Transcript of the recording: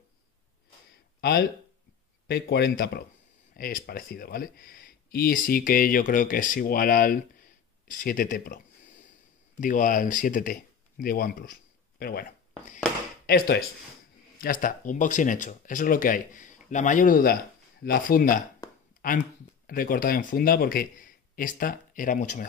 Al P40 Pro. Es parecido, ¿vale? Y sí que yo creo que es igual al 7T Pro. Digo al 7T de OnePlus. Pero bueno. Esto es. Ya está, unboxing hecho. Eso es lo que hay. La mayor duda, la funda. Han recortado en funda porque esta era mucho mejor.